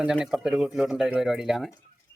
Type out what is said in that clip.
ഇപ്പുറത്തൊരു വീട്ടിലോട്ടേണ്ട ഒരു പരിപാടിയിലാണ്.